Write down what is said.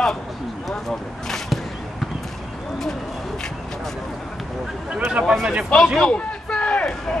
Przepraszam, pan będzie wchodził?